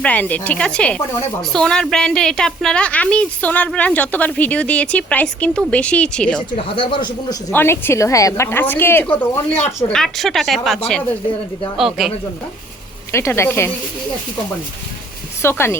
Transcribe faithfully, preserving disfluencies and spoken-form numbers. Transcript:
ব্র্যান্ডের, ঠিক আছে? কোম্পানি অনেক ভালো। সোনার ব্র্যান্ডের এটা আপনারা, আমি সোনার ব্র্যান্ড যতবার ভিডিও দিয়েছি প্রাইস কিন্তু বেশিই ছিল, বেশি ছিল, হাজার বারোশো পনেরোশো ছিল। অনেক ছিল, হ্যাঁ, বাট আজকে কত? অনলি আটশো টাকা। আটশো টাকায় পাচ্ছেন। Bangladesh guarantee Okay. দামের জন্য। এটা দেখেন, একই কোম্পানি। সোকানি।